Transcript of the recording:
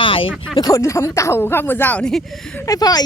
าย ไปขนลำเก่าเข้ามื้อเช้านี่ ให้พ่อ